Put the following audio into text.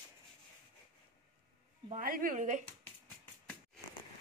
बाल भी उड़ गए।